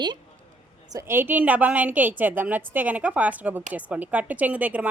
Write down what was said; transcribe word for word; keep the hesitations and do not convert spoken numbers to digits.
So eighteen double నైన్కే ఇచ్చేద్దాం. నచ్చితే కనుక ఫాస్ట్గా బుక్ చేసుకోండి. కట్టు చెంగు దగ్గర.